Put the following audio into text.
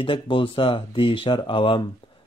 بولسا دېيىشەر ئاۋام.